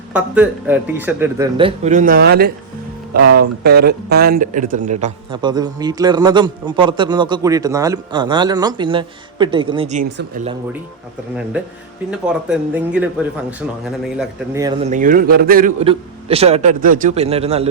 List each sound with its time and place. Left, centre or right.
0.1 s speech: centre
1.5 s a man's voice: right
12.2 s speech: centre
14.2 s a man's voice: centre; by 15.7 s right
15.8 s speech: right